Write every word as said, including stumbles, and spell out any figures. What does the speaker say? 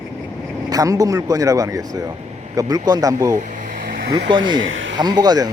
담보 물권이라고 하는 게 있어요. 그러니까 물권 담보, 물권이 담보가 되는.